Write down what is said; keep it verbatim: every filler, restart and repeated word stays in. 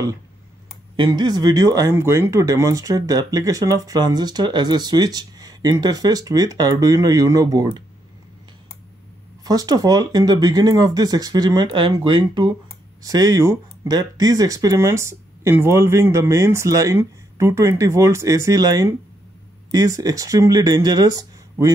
In this video, I am going to demonstrate the application of transistor as a switch interfaced with Arduino Uno board. First of all, in the beginning of this experiment, I am going to say you that these experiments involving the mains line two twenty volts A C line is extremely dangerous. We